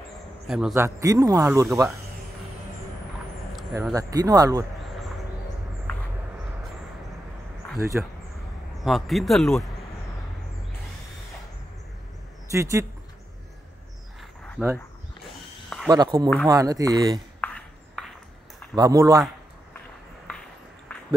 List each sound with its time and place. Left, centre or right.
0.5 s speech: centre
3.5 s a sound: centre
3.9 s speech: centre
5.9 s a sound: centre
7.9 s speech: centre
12.4 s speech: centre
14.6 s speech: centre
15.2 s a sound: centre
15.9 s speech: centre
17.4 s ping: centre
18.8 s speech: centre
20.9 s a sound: centre